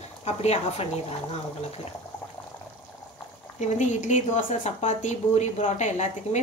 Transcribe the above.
அப்படியே ஆஃப் பண்ணிடுறது தான் உங்களுக்கு. இது வந்து இட்லி, தோசை, சப்பாத்தி, பூரி, புரோட்டா எல்லாத்துக்குமே.